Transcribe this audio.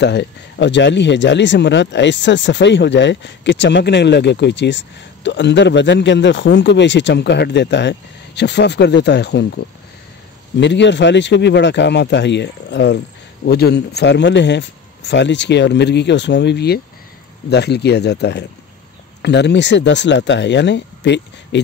है। और जाली है, जाली से मुराद ऐसा सफाई हो जाए कि चमकने लगे कोई चीज़, तो अंदर बदन के अंदर खून को भी ऐसी चमकाहट देता है, शफाफ कर देता है खून को। मिर्गी और फालिज को भी बड़ा काम आता है ये। और वो जो फार्मूले हैं फालिज के और मिर्गी के, उसमें भी ये दाखिल किया जाता है। नरमी से 10 लाता है, यानी।